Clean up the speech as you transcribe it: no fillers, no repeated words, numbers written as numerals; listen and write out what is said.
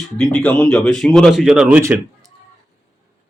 দিনটি কেমন যাবে? সিংহ রাশি যারা রয়েছেন,